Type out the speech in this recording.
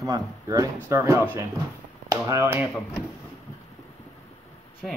Come on, you ready? Start me off, Shane. The Ohio anthem. Shane.